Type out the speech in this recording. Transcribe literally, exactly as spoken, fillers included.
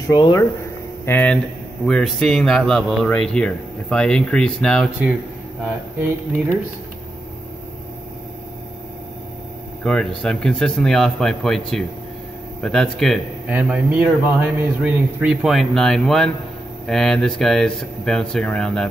Controller, and we're seeing that level right here. If I increase now to uh, eight liters, gorgeous. I'm consistently off by point two, but that's good. And my meter behind me is reading three point nine one, and this guy is bouncing around that.